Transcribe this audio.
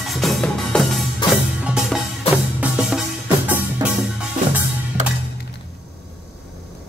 (no speech)